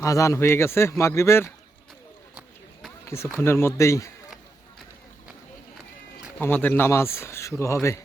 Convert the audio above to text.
আজান হয়ে গেছে মাগরিবের, কিছুক্ষণের মধ্যেই আমাদের নামাজ শুরু হবে।